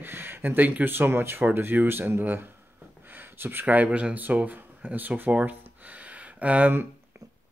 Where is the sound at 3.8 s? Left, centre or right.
Centre.